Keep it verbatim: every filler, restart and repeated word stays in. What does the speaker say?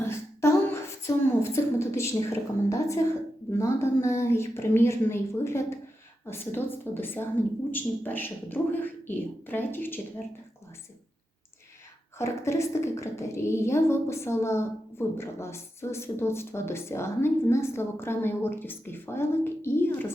Там в цьому, в цих методичних рекомендаціях наданий примірний вигляд свідоцтва досягнень учнів перших, других і третіх, четвертих класів. Характеристики критерії я виписала, вибрала з свідоцтва досягнень, внесла в окремий вордівський файлик і